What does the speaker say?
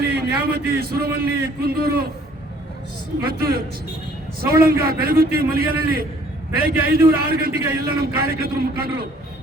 ನ್ಯಾಮತಿ, ಸುರವನ್ನಿ, ಕುಂದೂರು ಮತ್ತು ಸವಳಂಗ, ಬೆಳಗುತ್ತಿ, ಮಲಿಗನಹಳ್ಳಿ ಬೆಳಗ್ಗೆ 5:30 6 ಗಂಟೆಗೆ ಎಲ್ಲ ನಮ್ಮ ಕಾರ್ಯಕರ್ತರು ಮುಖಂಡರು.